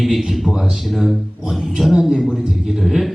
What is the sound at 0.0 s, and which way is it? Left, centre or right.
Speech, centre.